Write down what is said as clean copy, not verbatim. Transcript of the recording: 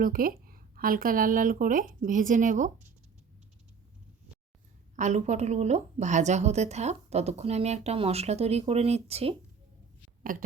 হালকা লাল লাল করে ভেজে নেব। আলু পটলগুলো ভাজা হতে থাক, ততক্ষণ আমি একটা মশলা তৈরি করে নিচ্ছি। একটা